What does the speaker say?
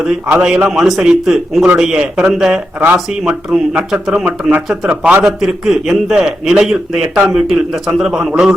அதையெல்லாம் அனுசரித்து உங்களுடைய பிறந்த ராசி மற்றும் நட்சத்திரம் மற்றும் நட்சத்திர பாதத்திற்கு எந்த நிலையில் இந்த 8ஆம் வீட்டில் இந்த சந்திர பகவான் உலவுகிறார்.